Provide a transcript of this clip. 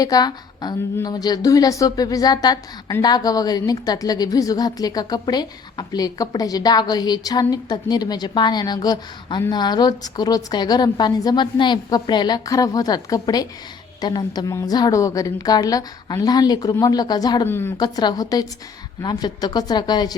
का म्हणजे धुईला सोपे बी जातात आणि डाग वगैरे निघतात लगे. भिजू घातले का कपडे, आपले कपड्याचे डाग हे छान निघतात निरम्याच्या पाण्यानं. आणि रोज रोज काय गरम पाणी जमत नाही कपड्याला, खराब होतात कपडे. त्यानंतर मग झाडू वगैरे काढलं आणि लहान लेकरू म्हणलं का झाडून कचरा होतोच आणि आमच्यात तर कचरा करायची.